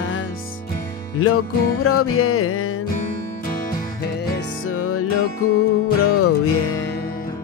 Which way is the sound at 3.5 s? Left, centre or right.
Left.